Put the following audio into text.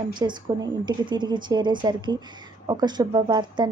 చేసుకుని ఇంటికి తిరిగి చేరేసరికి ఒక శుభవార్త.